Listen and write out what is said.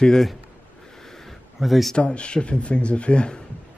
See where they start stripping things up here.